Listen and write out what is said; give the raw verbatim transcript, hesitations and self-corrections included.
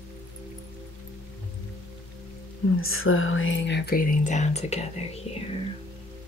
And slowing our breathing down together here.